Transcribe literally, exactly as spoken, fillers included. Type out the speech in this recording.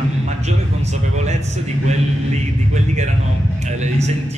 Maggiore consapevolezza di quelli, di quelli che erano eh, i sentimenti.